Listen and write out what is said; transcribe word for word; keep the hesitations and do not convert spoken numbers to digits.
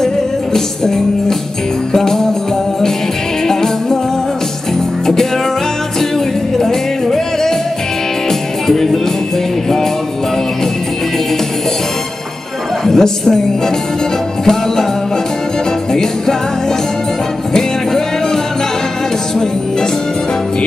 This thing called love, I must get around to it. I ain't ready. Crazy little thing called love. This thing called love, it cries in a cradle all night, it swings.